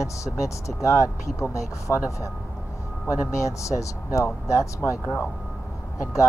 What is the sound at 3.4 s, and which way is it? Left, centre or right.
Speech, left.